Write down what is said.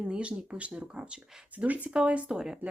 Нижній пишний рукавчик. Це дуже цікава історія. Для